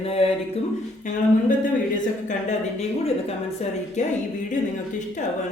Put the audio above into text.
ആയിരിക്കും. ഞങ്ങളെ മുൻപത്തെ വീഡിയോസൊക്കെ കണ്ട് അതിന്റെയും കൂടി ഒന്ന് കമൻറ്റ്സ് അറിയിക്കുക. ഈ വീഡിയോ നിങ്ങൾക്ക് ഇഷ്ടമാവുകയാണെങ്കിൽ.